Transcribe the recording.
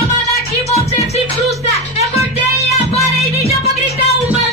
Mano, aqui você se frustra. Eu cortei e agora e nem deu pra gritar uma.